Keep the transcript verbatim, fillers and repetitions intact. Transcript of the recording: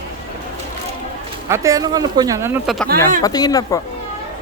Ate, anong ano po niyan? Anong tatak niya? Patingin lang po.